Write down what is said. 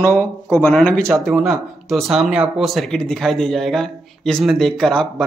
को बनाना भी चाहते हो ना तो सामने आपको सर्किट दिखाई दे जाएगा, इसमें देखकर आप।